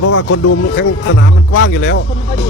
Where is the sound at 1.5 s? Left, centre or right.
Left.